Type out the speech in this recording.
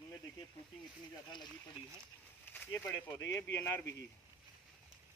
में देखिए फ्रूटिंग इतनी ज़्यादा लगी पड़ी है। ये बड़े पौधे, ये BNR भी है।